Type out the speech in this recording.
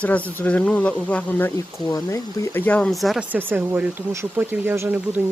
Зразу звернула увагу на ікони, бо я вам зараз це все говорю, тому що потім я вже не буду.